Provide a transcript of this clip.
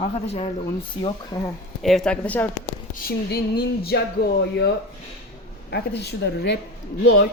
Arkadaşlar herhalde 13'ü yok. Evet arkadaşlar, şimdi Ninjago'yu arkadaşlar şurada Rap Lloyd.